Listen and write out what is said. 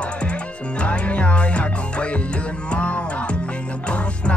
សម្លាញ់ហើយហើយកុំបីលឿនមកជួបនាងនៅបឹងស្នេ